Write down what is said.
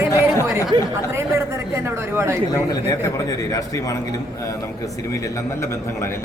പേര് പോരെ, അത്രയും പേരുടെ തിരക്ക് തന്നെ അവിടെ ഒരുപാടായി. അതുകൊണ്ടല്ലേ നേരത്തെ പറഞ്ഞൊരു രാഷ്ട്രീയമാണെങ്കിലും നമുക്ക് സിനിമയിലെല്ലാം നല്ല ബന്ധങ്ങളാണ്.